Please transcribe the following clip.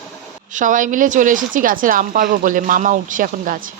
সবাই মিলে চলে এসেছি গাছের আম পারবো বলে। মামা উঠছে এখন গাছে।